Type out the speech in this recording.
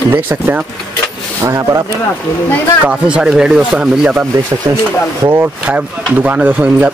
देख सकते हैं आप यहाँ पर आप काफ़ी सारी वैरायटी दोस्तों यहाँ मिल जाता है। आप देख सकते हैं 4-5 दुकानें दोस्तों इनकी।